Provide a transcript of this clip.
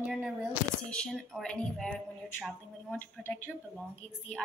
When you're in a railway station or anywhere when you're traveling, when you want to protect your belongings, the